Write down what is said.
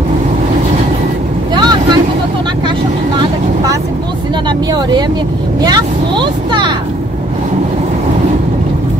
Deu uma raiva que eu tô na caixa do nada que passa e buzina na minha orelha, me assusta!